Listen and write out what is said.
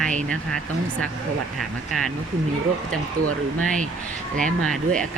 นะคะ ต้องซักประวัติถามอาการว่าคุณมีโรคประจำตัวหรือไม่ และมาด้วยอาการ